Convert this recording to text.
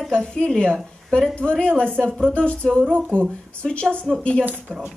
Філія перетворилася впродовж цього року в сучасну і яскраву.